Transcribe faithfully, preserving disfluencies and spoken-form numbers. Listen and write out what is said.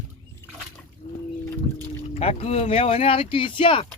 কাকু মেয়ে ওখানে আর একটু ইচ্ছা।